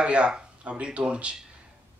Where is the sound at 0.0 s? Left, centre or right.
Right.